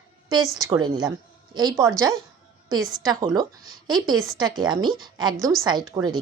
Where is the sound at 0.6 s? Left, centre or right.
Centre.